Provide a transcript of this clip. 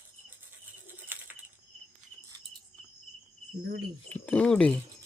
દૂડી. દૂડી.